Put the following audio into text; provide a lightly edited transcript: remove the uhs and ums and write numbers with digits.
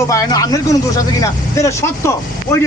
বা আপনার কোনো দোষ আছে কিনা, যেটা সত্য ওই।